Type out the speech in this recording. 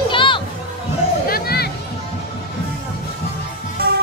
Cong. Jangan.